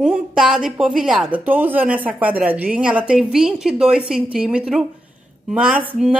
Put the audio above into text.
Untada e polvilhada. Tô usando essa quadradinha, ela tem 22 centímetros, mas